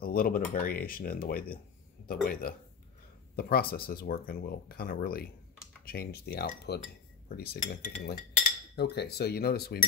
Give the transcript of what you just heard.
A little bit of variation in the way the process is working will kind of really change the output pretty significantly. Okay, so you notice we